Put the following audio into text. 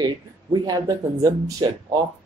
We have the consumption of